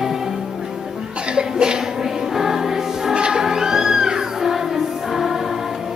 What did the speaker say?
Every mother's child is gonna sigh.